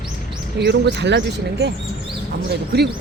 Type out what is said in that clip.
이런 거 잘라주시는 게 아무래도. 그리고.